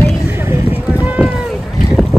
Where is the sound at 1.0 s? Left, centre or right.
Centre.